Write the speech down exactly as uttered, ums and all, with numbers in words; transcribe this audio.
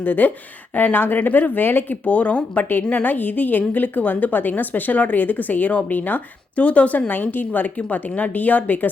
இருந்தது. நாங்கள் ரெண்டு பேரும் வேலைக்கு போகிறோம். பட் என்னென்னா, இது எங்களுக்கு வந்து பார்த்திங்கன்னா ஸ்பெஷல் ஆர்டர் எதுக்கு செய்கிறோம் அப்படின்னா, two thousand nineteen வரைக்கும் பார்த்திங்கன்னா டிஆர் பேக்கர்ஸ்.